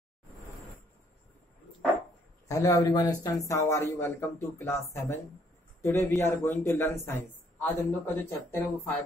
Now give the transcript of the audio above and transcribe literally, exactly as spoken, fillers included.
Hello everyone students, how are you? Welcome to class seven. Today we are going to learn science. आज हम लोग का जो chapter है वो फाइव।